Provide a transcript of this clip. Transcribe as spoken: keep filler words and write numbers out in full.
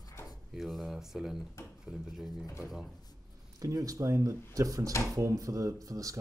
He'll uh, fill in fill in for Jamie quite well. Can you explain the difference in form for the for the